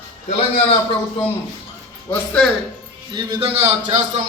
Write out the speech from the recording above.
తెలంగాణ ప్రభుత్వం వస్తే ఈ విధంగా చేస్తాం.